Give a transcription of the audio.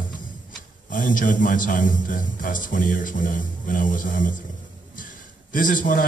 I enjoyed my time the past 20 years when I was a hammer thrower. This is what